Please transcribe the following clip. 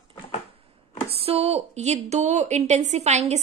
सो ये दो इंटेंसिफाइंग।